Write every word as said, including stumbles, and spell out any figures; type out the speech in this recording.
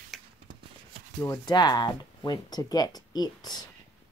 Your dad went to get it.